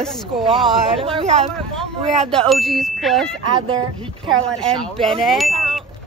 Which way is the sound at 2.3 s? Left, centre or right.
Centre.